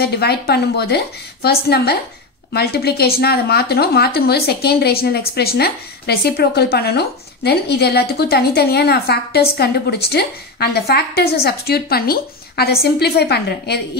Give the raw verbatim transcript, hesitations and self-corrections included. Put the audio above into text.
Divide பண்ணும்போது first நம்ம மல்டிப்ளிகேஷனாக அதை மாற்றணும். மாற்றும் போது செகண்ட் ரேஷனல் எக்ஸ்பிரஷனை ரெசிப்ரோக்கல் பண்ணணும். தென் இது எல்லாத்துக்கும் தனித்தனியாக நான் ஃபேக்டர்ஸ் கண்டுபிடிச்சிட்டு அந்த ஃபேக்டர்ஸை சப்ஸ்டியூட் பண்ணி அதை சிம்பிளிஃபை பண்ணுறேன்.